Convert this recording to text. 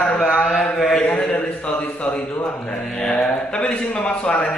Banget Ya, karena dari story-story doang kan ya. Tapi di sini memang suaranya.